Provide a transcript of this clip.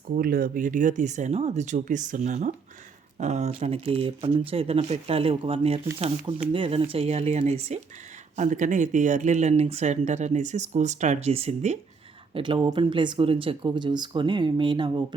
School video తీశాను, అది చూపిస్తున్నాను. తనకి ఎప్పటి నుంచో ఏదైనా పెట్టాలి, ఒక 1 ఇయర్ నుంచి అనుకుంటుంది ఏదైనా చెయ్యాలి అనేసి. అందుకని ఇది early learning centre అనేసి స్కూల్ స్టార్ట్ చేసింది. ఇట్లా ఓపెన్ ప్లేస్ గురించి ఎక్కువగా చూసుకొని మెయిన్ ఓపెన్.